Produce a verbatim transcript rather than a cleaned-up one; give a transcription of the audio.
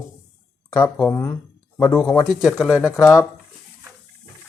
ครับผมมาดูของวันที่ เจ็ด กันเลยนะครับ